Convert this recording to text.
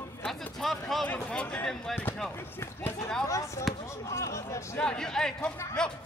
That's a tough call when both of them let it go. Was it out? No, you, hey, come, no.